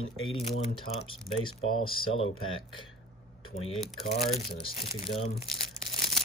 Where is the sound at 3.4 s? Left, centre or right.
Left.